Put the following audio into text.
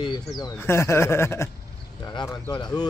Sí, exactamente. Se agarran todas las dudas.